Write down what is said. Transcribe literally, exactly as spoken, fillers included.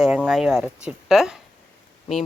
തേങ്ങയും അരച്ചിട്ട് മീൻ.